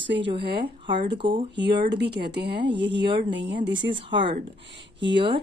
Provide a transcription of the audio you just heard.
से जो है हर्ड को हियर्ड भी कहते हैं, ये हियर्ड नहीं है, this is heard, hear.